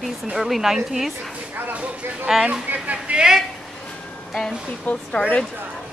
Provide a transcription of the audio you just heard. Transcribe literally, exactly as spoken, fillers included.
And early nineties, and and people started.